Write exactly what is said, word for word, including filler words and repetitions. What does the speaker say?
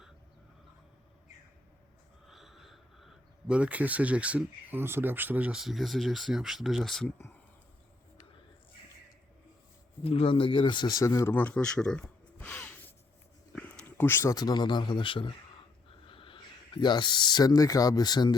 Böyle keseceksin. Ondan sonra yapıştıracaksın. Keseceksin, yapıştıracaksın. Buradan da gene sesleniyorum arkadaşlara. Kuş satın alan arkadaşlara. Ya sendeki abi sende.